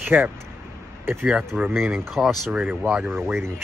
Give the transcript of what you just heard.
Kept if you have to remain incarcerated while you're awaiting.